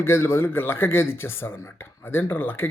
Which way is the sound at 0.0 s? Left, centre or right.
Left.